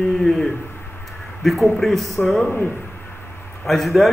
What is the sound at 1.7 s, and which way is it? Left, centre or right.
Speech, centre.